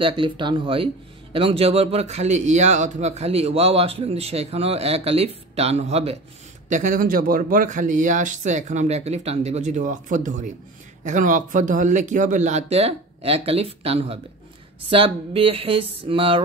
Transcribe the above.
এক আলিফ টান হয়, এবং জবর পর খালি ইয়া অথবা খালি ওয়াও আসলে কিন্তু সেখানেও এক আলিফ টান হবে। তো এখানে যখন জবর পর খালি ইয়া আসছে, এখন আমরা এক আলিফ টান দেবো যদি ওয়াকফ ধরি। এখন ওয়াকফ ধরলে কি হবে? লাতে এক আলিফ টান হবে। সাব্বিহিসমা।